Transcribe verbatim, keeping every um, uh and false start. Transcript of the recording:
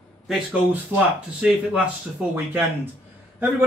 This goes flat to see if it lasts a full weekend. Everybody.